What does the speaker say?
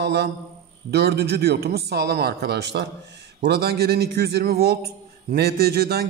Sağlam. Dördüncü diyotumuz sağlam arkadaşlar. Buradan gelen 220 volt NTC'den.